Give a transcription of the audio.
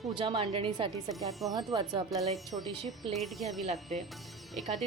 पूजा मांडणीसाठी सगळ्यात महत्त्वाचं आपल्याला एक छोटीशी प्लेट घ्यावी लागते. एखादी.